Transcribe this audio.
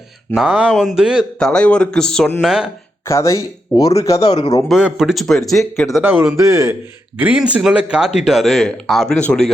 நான் வந்து தலைவருக்கு சொன்ன கதை ஒரு கதை அவருக்கு ரொம்பவே பிடிச்சு போயிடுச்சு. கிட்டத்தட்ட அவர் வந்து கிரீன் சிக்னலை காட்டிட்டாரு அப்படின்னு சொல்லி.